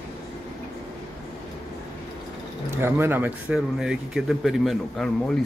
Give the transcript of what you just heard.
Για μένα με ξέρουν εκεί και δεν περιμένω καν. Μόλις.